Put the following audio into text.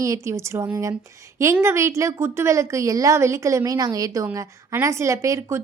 ஏற்றி வச்சுருவாங்கங்க. எங்கள் வீட்டில் குத்து விளக்கு எல்லா வெள்ளிக்கிழமையும் நாங்கள் ஏற்றுவோங்க. ஆனால் சில பேர்.